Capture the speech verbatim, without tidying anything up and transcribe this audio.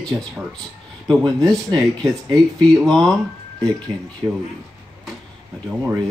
It just hurts. But when this snake hits eight feet long, it can kill you. Now don't worry.